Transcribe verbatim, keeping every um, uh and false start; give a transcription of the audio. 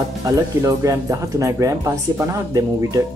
අල kilogram දහතුනයි gram පන්සිය පනහක් දැමූ විට.